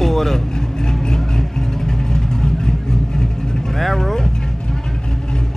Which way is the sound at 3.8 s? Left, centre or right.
Centre.